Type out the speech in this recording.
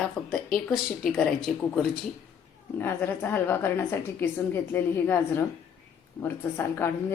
फक्त एकच शिट्टी करायची कुकरची. गाजराचा हलवा करण्यासाठी किसून घेतलेली ही गाजरं, वरचं साल काढून.